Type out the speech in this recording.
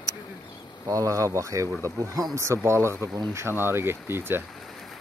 Balığa bax burada. Bu hamısı balıqdır bunun kənarı getdikcə.